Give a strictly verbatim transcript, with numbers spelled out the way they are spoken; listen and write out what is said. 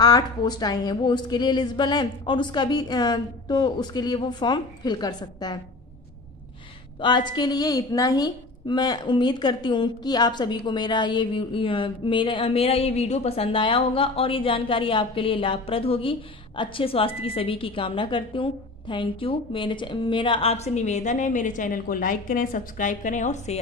आठ पोस्ट आई हैं, वो उसके लिए एलिजिबल है और उसका भी तो उसके लिए वो फॉर्म फिल कर सकता है। तो आज के लिए इतना ही। मैं उम्मीद करती हूँ कि आप सभी को मेरा ये मेरा मेरा ये वीडियो पसंद आया होगा और ये जानकारी आपके लिए लाभप्रद होगी। अच्छे स्वास्थ्य की सभी की कामना करती हूँ। Thank you. मेरे मेरा आपसे निवेदन है, मेरे चैनल को लाइक करें, सब्सक्राइब करें और शेयर।